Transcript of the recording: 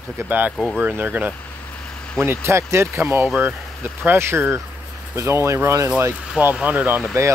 Took it back over, and they're gonna, when the tech did come over, the pressure was only running like 1200 on the